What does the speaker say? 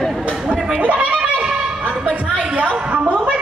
ไม่ได้ไป มึงจะไปไม่ไป ไม่ใช่เดี๋ยว มึงไม่